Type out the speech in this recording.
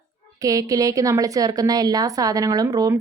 കേക്കിലേക്ക് നമ്മൾ ചേർക്കുന്ന എല്ലാ സാധനങ്ങളും റൂം